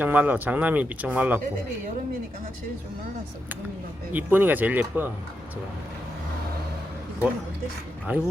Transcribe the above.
말라 장남이 삐쩍 말랐고. 애들이 여름이니까 확실히 좀 말랐어. 구름이만 빼고. 이쁜이가 제일 예뻐. 저거. 이거는 어땠어? 아이고.